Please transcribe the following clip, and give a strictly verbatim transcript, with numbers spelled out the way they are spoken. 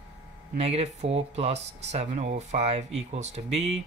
Negative four plus seven over five equals to b.